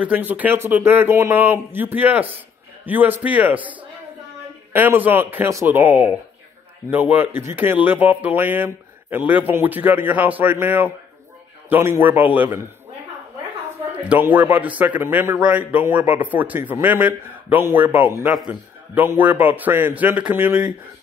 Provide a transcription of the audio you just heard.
Everything, so cancel the daggone UPS, USPS, Amazon, cancel it all. You know what? If you can't live off the land and live on what you got in your house right now, don't even worry about living. Don't worry about the Second Amendment right. Don't worry about the 14th Amendment. Don't worry about nothing. Don't worry about transgender community.